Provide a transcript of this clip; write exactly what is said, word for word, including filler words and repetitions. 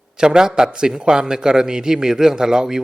ชำระตัดสินความในกรณีที่มีเรื่องทะเลาะวิ